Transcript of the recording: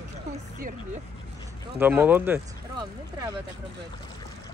Усердие. Да молодець. Ром, не треба так робити.